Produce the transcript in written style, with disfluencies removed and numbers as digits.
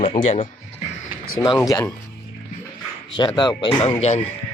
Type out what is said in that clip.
Mang Jan, no? Si Mang Jan. Shout out kay Mang Jan.